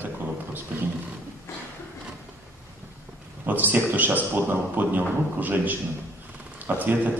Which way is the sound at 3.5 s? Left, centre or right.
Right.